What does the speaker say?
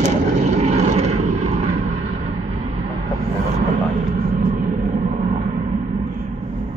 Capitale Campania.